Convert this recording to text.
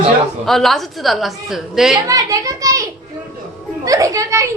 아, last다, last. 네. 제발 내 가까이. 또 내 가까이.